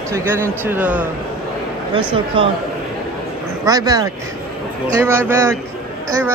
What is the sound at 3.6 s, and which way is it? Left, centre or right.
Speech, centre.